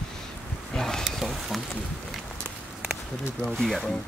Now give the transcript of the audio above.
Yeah, so funky. He got beat.